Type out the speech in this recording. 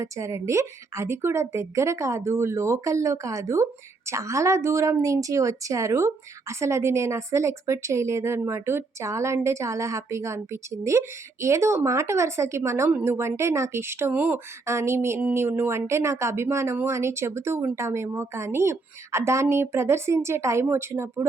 వచ్చారండి. అది కూడా దగ్గర కాదు, లోకల్‌లో కాదు, చాలా దూరం నుంచి వచ్చారు. అసలది నేను అస్సలు ఎక్స్‌పెక్ట్ చేయలేదు అనమాట. చాలా అంటే చాలా హ్యాపీగా అనిపించింది. ఏదో మాట వరుసకి మనం నువ్వంటే నాకిష్టము, ఆహ్, నీ మీ నువ్వంటే నాకు అభిమానము అని చెబుతూ ఉంటామేమో కానీ, దాన్ని ప్రదర్శించే టైం వచ్చినప్పుడు.